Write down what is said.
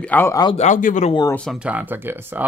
I'll give it a whirl sometimes, I guess.